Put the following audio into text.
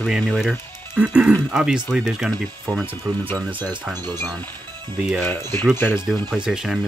3 emulator. Obviously, there's going to be performance improvements on this as time goes on. The group that is doing the PlayStation